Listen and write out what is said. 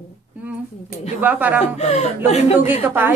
Di ba? Parang luging-lugi ka pa.